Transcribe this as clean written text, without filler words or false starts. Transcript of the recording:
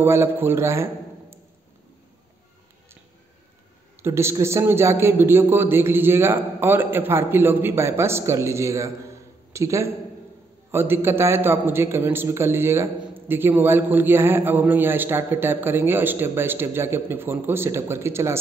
Mobile अब खोल रहा है। तो डिस्क्रिप्शन में जाके वीडियो को देख लीजिएगा और FRP lock भी बाईपास कर लीजिएगा, ठीक है। और दिक्कत आए तो आप मुझे कमेंट्स भी कर लीजिएगा। देखिए मोबाइल खुल गया है। अब हम लोग यहाँ स्टार्ट पे टैप करेंगे और step by step जाके अपने फ़ोन को सेटअप करके चला।